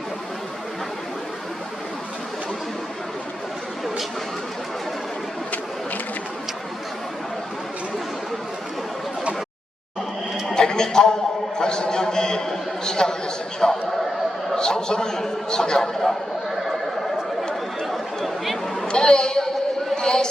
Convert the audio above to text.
100m 결승 경기 시작하겠습니다. 선수를 소개합니다. 1레인.